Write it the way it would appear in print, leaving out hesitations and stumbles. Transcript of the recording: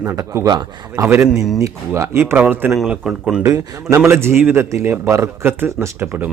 നടക്കുക, അവരെ നിന്ദിക്കുക, ഈ പ്രവർത്തനങ്ങളെ കൊണ്ട് നമ്മളെ ജീവിതത്തിലെ ബർക്കത്ത് നഷ്ടപ്പെടും.